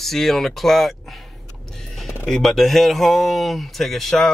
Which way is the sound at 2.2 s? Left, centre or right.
Centre.